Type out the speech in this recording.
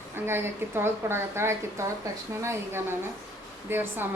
ಹಂಗಾಗಿ ಆಕಿ ತೊಳೆದು ಕೊಡಾಕತ್ತಾಳ. ಆಕಿ ತೊಳೆದ ತಕ್ಷಣ ಈಗ ನಾನು ದೇವ್ರ ಸಾಮಾನು.